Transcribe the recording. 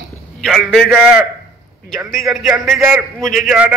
जल्दी कर, जल्दी कर, जल्दी कर, मुझे जाना।